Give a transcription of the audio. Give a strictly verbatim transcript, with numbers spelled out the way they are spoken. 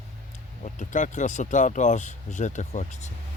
От така красота, то аж жити хочеться.